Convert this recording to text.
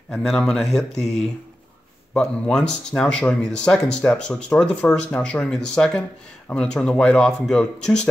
And then I'm going to hit the button once. It's now showing me the second step. So it stored the first, now showing me the second. I'm going to turn the white off and go two steps.